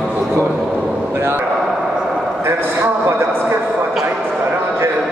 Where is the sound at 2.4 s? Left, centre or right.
Right.